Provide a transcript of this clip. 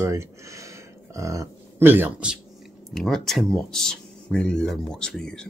Milliamps. All right, 10 watts, nearly 11 watts we use.